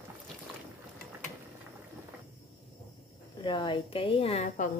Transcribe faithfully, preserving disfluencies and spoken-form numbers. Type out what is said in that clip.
Rồi cái phần.